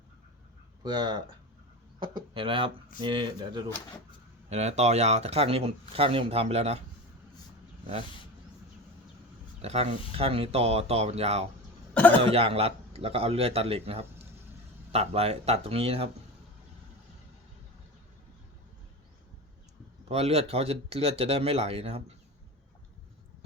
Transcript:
เพื่อ เห็นไหมครับ นี่เดี๋ยวจะดู เห็นไหมต่อยาวแต่ข้างนี้ผมทำไปแล้วนะ แต่ข้างนี้ต่อมันยาวแล้วเอายางรัดแล้วก็เอาเลื่อยตัดเหล็กนะครับ ตัดไว้ตัดตรงนี้นะครับ เพราะว่าเลือดจะได้ไม่ไหลนะครับ